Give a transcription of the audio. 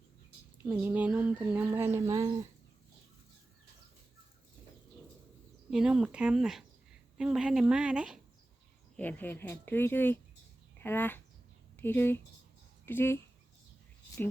มื้อนี้แม่นมเพิ่นยังบ่ทันได้มา แม่นมบักคำน่ะ ยังบ่ทันได้มาเด้ เห็นเห็นเห็นทุยทุย ทารา ทุยทุย ทุยทุย